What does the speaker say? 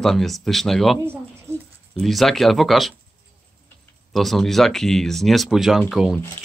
Tam jest pysznego? Lizaki. Lizaki, ale pokaż. To są lizaki z niespodzianką.